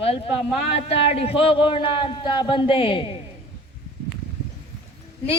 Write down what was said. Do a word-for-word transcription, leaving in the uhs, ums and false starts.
ಸ್ವಲ್ಪ ಮಾತಾಡಿ ಹೋಗೋಣ ಅಂತ ಬಂದೆ.